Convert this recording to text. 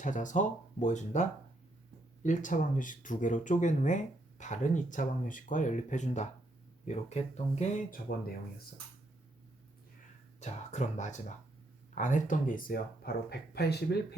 찾아서 뭐 해준다? 1차 방정식 두 개로 쪼갠 후에 다른 2차 방정식과 연립해준다. 이렇게 했던 게 저번 내용이었어. 자, 그럼 마지막 안 했던 게 있어요. 바로 181페이지.